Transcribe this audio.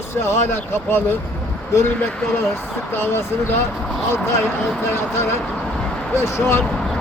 Dosya hala kapalı. Görülmekte olan hırsızlık davasını da 6 ay 6 ay atarak ve şu an